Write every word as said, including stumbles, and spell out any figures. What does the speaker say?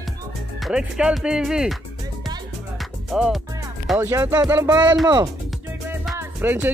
Rexcal T V. Oh. Oh, shout out. Anong pangalan mo? French.